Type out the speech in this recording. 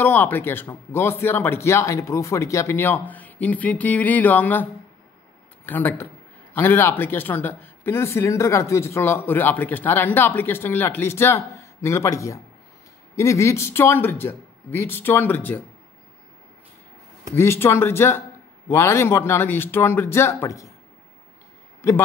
ആപ്ലിക്കേഷനും goes theorem പഠിക്കുക, അതിന്റെ പ്രൂഫ് പഠിക്കുക. പിന്നെയോ ഇൻഫിനിറ്റീവ്ലി ലോങ് കണ്ടക്ടർ, അങ്ങനെ ഒരു ആപ്ലിക്കേഷൻ ഉണ്ട്. പിന്നെ ഒരു സിലിണ്ടർ കടത്തി വെച്ചിട്ടുള്ള ഒരു ആപ്ലിക്കേഷൻ. ആ രണ്ട് ആപ്ലിക്കേഷനെങ്കിലും അറ്റ്ലീസ്റ്റ് നിങ്ങൾ പഠിക്കുക. ഇനി Wheatstone bridge, Wheatstone bridge, Wheatstone bridge വളരെ ഇമ്പോർട്ടന്റ് ആണ്. വീറ്റ്സ്റ്റോൺ ബ്രിഡ്ജ് പഠിക്കുക. പിന്നെ.